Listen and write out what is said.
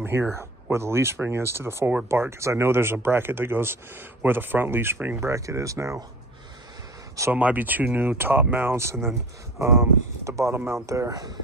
Here where the leaf spring is to the forward part, because I know there's a bracket that goes where the front leaf spring bracket is now. So it might be two new top mounts and then the bottom mount there.